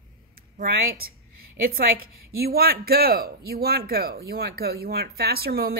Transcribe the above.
Right? It's like you want go, you want go, you want go, you want faster momentum.